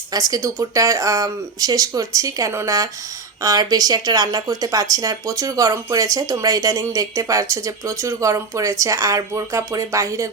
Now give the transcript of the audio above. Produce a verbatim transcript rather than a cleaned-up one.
আজকে দুপুরটা শেষ করছি, কেননা আর বেশি একটা রান্না করতে পারছি না। আর প্রচুর গরম পড়েছে, তোমরা ইদানিং দেখতে পারছো যে প্রচুর গরম পড়েছে। আর বোরকা পরে বাহিরে।